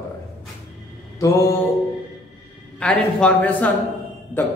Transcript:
तो an information the.